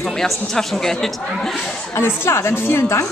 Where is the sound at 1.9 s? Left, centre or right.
Left.